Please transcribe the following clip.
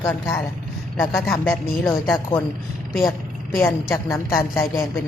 ก่อนค่ะ แล้วก็ทำแบบนี้เลยแต่คนเปลี่ยนจากน้ำตาลทรายแดงเป็น